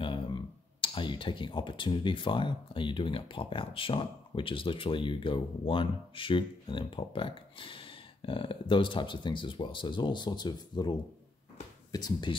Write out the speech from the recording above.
Are you taking opportunity fire? Are you doing a pop-out shot, which is literally you go one, shoot, and then pop back? Those types of things as well. So there's all sorts of little bits and pieces.